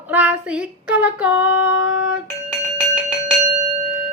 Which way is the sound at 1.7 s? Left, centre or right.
Left.